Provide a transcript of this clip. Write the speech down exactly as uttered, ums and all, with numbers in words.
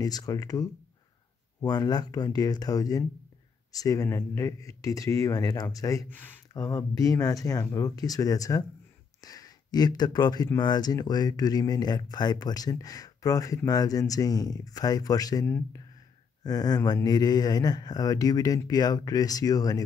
Equal to one lakh twenty eight thousand seven hundred eighty three भनेर आउँछ है। अब बीमा चाहिँ हाम्रो के सोधेको छ? If the profit margin were to remain at five percent, profit margin चाहिँ फाइभ पर्सेन्ट भन्ने रे, होइन? अब dividend pay out ratio भनेको।